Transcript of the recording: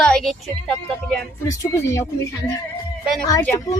Geçiyor kitapta biliyorum. Burası çok uzun ya, okumayacağım. Ben okuyacağım. Artık.